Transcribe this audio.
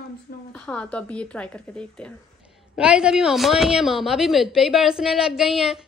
हाँ तो अब ये ट्राई करके देखते हैं। गाइस अभी मामा आई हैं, मामा भी मुझ पे ही बरसने लग गई हैं।